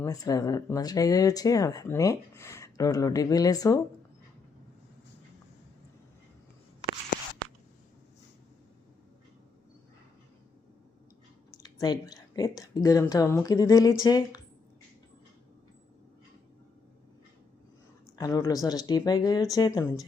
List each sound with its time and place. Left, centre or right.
0.0 s speech: centre
11.5 s speech: centre
18.2 s speech: centre